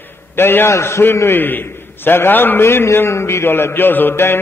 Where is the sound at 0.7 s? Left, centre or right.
Left.